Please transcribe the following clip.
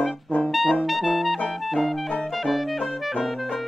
(no speech)